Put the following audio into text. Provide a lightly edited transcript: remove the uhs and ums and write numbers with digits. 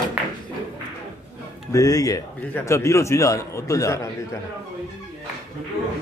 네 개. 밀잖아, 자, 밀어주냐, 어떠냐? 밀잖아, 밀잖아.